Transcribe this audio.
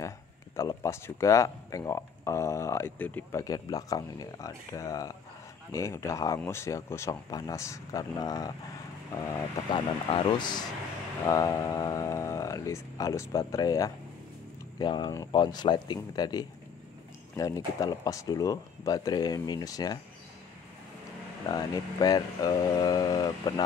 Ya, kita lepas juga, tengok itu di bagian belakang ini ada, ini udah hangus ya, gosong panas karena tekanan arus arus baterai ya, yang konsleting tadi. Nah, ini kita lepas dulu baterai minusnya. Nah, ini per.